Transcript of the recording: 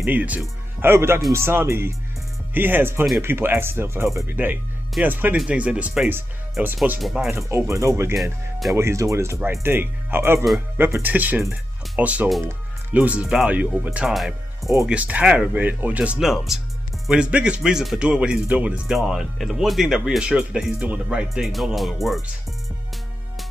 Needed to. However, Dr. Usami, he has plenty of people asking him for help every day. He has plenty of things in his space that was supposed to remind him over and over again that what he's doing is the right thing. However, repetition also loses value over time, or gets tired of it, or just numbs. When his biggest reason for doing what he's doing is gone, and the one thing that reassures him that he's doing the right thing no longer works.